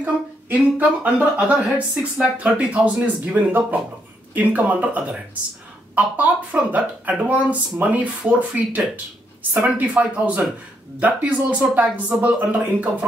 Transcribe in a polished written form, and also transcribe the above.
Income under other heads 6,30,000 is given in the problem. Income under other heads. Apart from that, advance money forfeited 75,000. That is also taxable under income from